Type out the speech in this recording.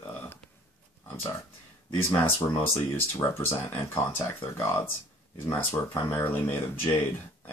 I'm sorry. These masks were mostly used to represent and contact their gods. These masks were primarily made of jade.